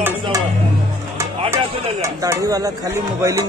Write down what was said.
दाढ़ी वाला खाली मोबाइल।